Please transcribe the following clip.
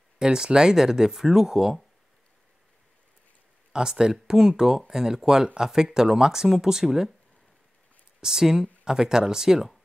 el slider de flujo hasta el punto en el cual afecta lo máximo posible sin afectar al cielo.